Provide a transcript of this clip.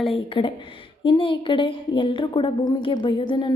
ಈ ಕಡೆ. ಇನ್ನು ಈ ಕಡೆ ಎಲ್ಲರೂ ಕೂಡ ಭೂಮಿಗೆ ಬೈಯೋದನ್ನು.